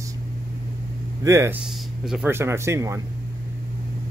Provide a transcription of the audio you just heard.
This is the first time I've seen one.